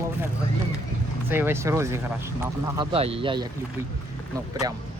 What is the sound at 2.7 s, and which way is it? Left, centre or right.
Speech, right.